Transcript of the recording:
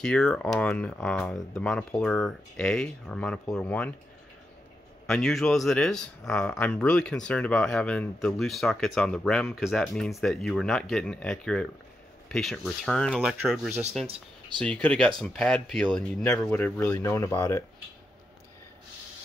Here on the monopolar A or monopolar 1. Unusual as it is, I'm really concerned about having the loose sockets on the REM because that means that you were not getting accurate patient return electrode resistance. So you could have got some pad peel and you never would have really known about it.